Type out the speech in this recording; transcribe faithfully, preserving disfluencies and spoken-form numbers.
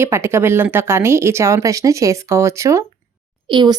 పటిక బెల్లంతో కానీ ఈ చ్యవన్ప్రాష్ని చేసుకోవచ్చు. ఈ.